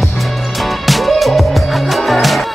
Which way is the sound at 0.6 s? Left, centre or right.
Centre.